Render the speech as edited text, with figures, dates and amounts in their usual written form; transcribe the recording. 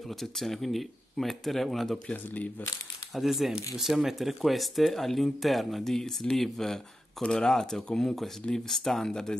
Protezione, quindi mettere una doppia sleeve. Ad esempio possiamo mettere queste all'interno di sleeve colorate o comunque sleeve standard.